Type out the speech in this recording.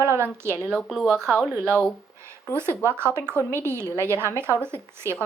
เรารังเกียจหรือเรากลัวเขาหรือเรา รู้สึกว่าเขาเป็นคนไม่ดีหรืออะไรอย่าทำให้เขารู้สึกเสียความ